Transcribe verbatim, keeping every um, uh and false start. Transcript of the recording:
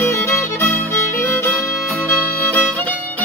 (no speech)